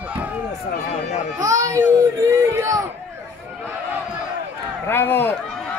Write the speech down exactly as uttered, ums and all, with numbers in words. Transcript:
Hai, Unirea! Bravo!